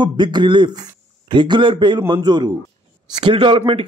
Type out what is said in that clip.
Big relief, regular bail మంజూరు. Skill development.